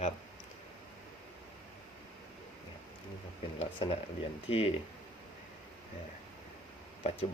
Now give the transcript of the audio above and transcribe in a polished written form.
ครับ นี่ก็เป็นลักษณะเหรียญที่ ปัจจุ